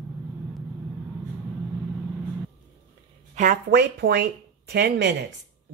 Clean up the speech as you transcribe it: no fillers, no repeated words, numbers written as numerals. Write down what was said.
Halfway point, 10 minutes.